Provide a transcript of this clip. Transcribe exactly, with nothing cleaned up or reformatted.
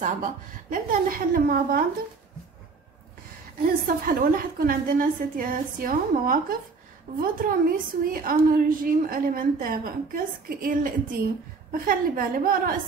صعبة. نبدأ نحل مع بعض. الصفحة الأولى هتكون عندنا situations، مواقف. Votre ami suit un régime alimentaire. Qu'est-ce qu'il dit؟ بخلي بالي بقرأ.